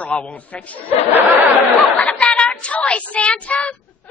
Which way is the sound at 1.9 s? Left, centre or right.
Left.